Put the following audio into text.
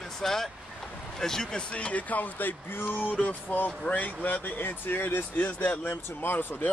Inside, as you can see, it comes with a beautiful gray leather interior. This is that limited model, so there